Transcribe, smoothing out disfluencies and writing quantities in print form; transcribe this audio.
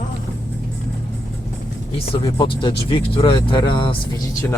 I sobie pod te drzwi, które teraz widzicie na